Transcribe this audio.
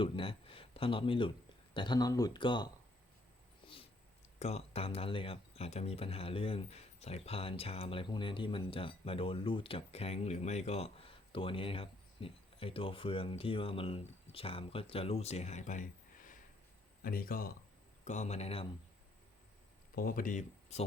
หลุดนะ ถ้าน็อตไม่หลุด แต่ถ้าน็อตหลุดก็ ตามนั้นเลยครับ อาจจะมีปัญหาเรื่องสายพานชามอะไรพวกนี้ที่มันจะมาโดนรูดกับแข้งหรือไม่ก็ตัวนี้นะครับเนี่ยไอตัวเฟืองที่ว่ามันชามก็จะรูดเสียหายไป อันนี้ก็เอามาแนะนำ เพราะว่าพอดีทรง